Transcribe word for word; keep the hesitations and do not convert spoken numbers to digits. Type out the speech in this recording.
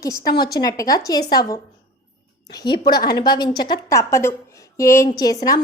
ఇష్టం వచ్చినట్టుగా చేశావు. ఇప్పుడు అనుభవించక తప్పదు. ఏం చేసినా.